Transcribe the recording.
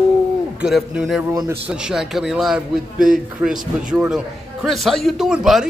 Good afternoon, everyone. Miss Sunshine coming live with Big Chris Bujorno. Chris, how you doing, buddy?